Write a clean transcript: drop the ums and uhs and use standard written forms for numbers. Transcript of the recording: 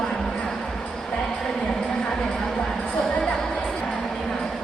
ค่ะและเหรียญนะคะเหรียญรางวัลส่วนอันดับที่10ค่ะ